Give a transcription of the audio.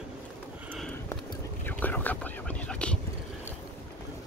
Yo creo que ha podido venir aquí.